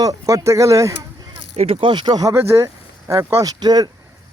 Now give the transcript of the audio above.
করতে গেলে একটু কষ্ট হবে, যে কষ্টের।